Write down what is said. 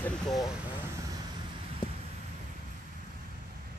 Den går.